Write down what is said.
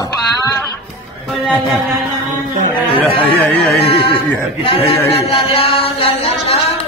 Ahí, ahí, ahí, ahí, ahí.